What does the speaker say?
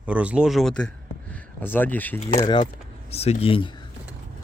Розложувати. А ззаді ще є ряд сидінь.